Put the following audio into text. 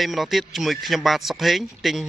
ម្ដងទៀតជាមួយខ្ញុំបាទសុកហេងទិញ។